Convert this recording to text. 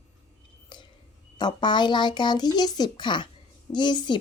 ต่อไปรายการที่ 20 ค่ะ 20